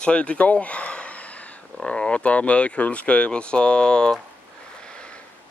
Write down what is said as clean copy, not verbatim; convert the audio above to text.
Talt i går, og der er mad i køleskabet, så.